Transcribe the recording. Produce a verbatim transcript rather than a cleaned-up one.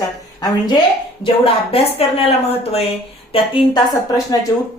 म्हणजे जेवढा अभ्यास करण्याला महत्व आहे, त्या तीन तासात प्रश्नाचे उत्तर.